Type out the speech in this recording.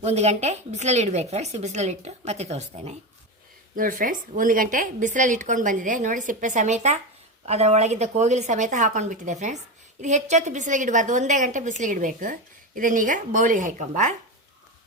1 ಗಂಟೆ ಬಿಸಿಲಲ್ಲಿ ಇಡಬೇಕು ಫ್ರೆಂಡ್ಸ್. ಬಿಸಿಲಲ್ಲಿ ಇಟ್ಟು ಮತ್ತೆ ತೋರಿಸ್ತೇನೆ. ನೋಡಿ ಫ್ರೆಂಡ್ಸ್, 1 ಗಂಟೆ ಬಿಸಿಲಲ್ಲಿ ಇಟ್ಕೊಂಡು ಬಂದಿದೆ. ನೋಡಿ, ಸಿಪ್ಪೆ ಸಮೇತ ಅದರ ಒಳಗಿದ್ದ ಕೋಗಿಲು ಸಮೇತ ಹಾಕೊಂಡು ಬಿಟ್ಟಿದೆ ಫ್ರೆಂಡ್ಸ್. ಇದು ಹೆಚ್ಚೊತ್ತು ಬಿಸಿಲಿಗೆ ಇಡಬಾರ್ದು, ಒಂದೇ ಗಂಟೆ ಬಿಸಿಲಿಗೆ ಇಡಬೇಕು. ಇದನ್ನೀಗ ಬೌಲಿಗೆ ಹಾಕೊಂಬ.